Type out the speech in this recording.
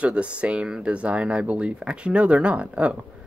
They're the same design, I believe. Actually, no, they're not. Oh.